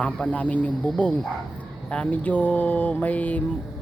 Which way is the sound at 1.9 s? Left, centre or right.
Centre.